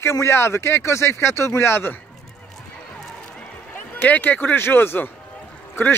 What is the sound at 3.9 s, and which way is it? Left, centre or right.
Speech, left.